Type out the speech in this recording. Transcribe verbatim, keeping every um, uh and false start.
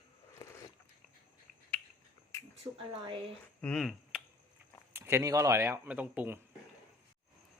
ซุปอร่อย อืม แค่นี้ก็อร่อยแล้ว ไม่ต้องปรุง